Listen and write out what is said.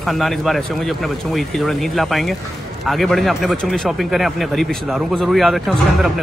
ख़ानदान इस बार ऐसे होंगे जो अपने बच्चों को ईद के जोड़े नहीं दिला पाएंगे। आगे बढ़ें, अपने बच्चों के लिए शॉपिंग करें, अपने गरीब रिश्तेदारों को ज़रूर याद रखें उसके अंदर, अपने।